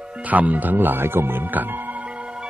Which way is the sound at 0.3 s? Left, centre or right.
Right.